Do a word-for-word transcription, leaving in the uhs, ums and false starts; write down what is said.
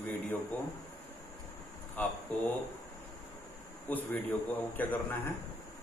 Video को आपको उस वीडियो को आपको क्या करना है।